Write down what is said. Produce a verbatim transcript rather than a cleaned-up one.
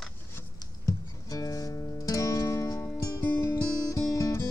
(no speech)